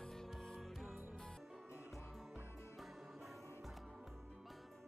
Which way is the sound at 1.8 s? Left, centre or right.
Centre.